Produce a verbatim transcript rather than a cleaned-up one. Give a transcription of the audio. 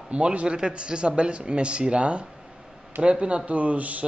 Μόλις βρείτε τις τρεις ταμπέλες με σειρά, πρέπει να τους.